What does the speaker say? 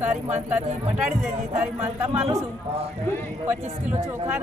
તારી માનતાથી મટાડી દેજે, તારી માનતા માનું છું. 25 કિલો ચોખા.